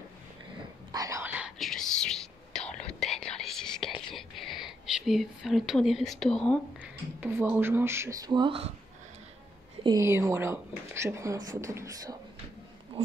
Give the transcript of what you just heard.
Alors là, je suis dans l'hôtel, dans les escaliers. Je vais faire le tour des restaurants pour voir où je mange ce soir. Et voilà, je vais prendre en photo tout ça.